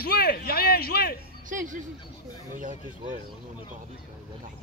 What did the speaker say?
Jouez, y'a rien, jouez. Si. Mais il y a un ouais, nous on n'est pas arbitre, il y a un arbitre.